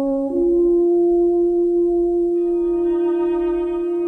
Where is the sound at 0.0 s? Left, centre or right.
Centre.